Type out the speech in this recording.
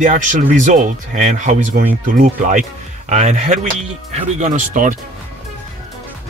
The actual result and how it's going to look like. And here we gonna start.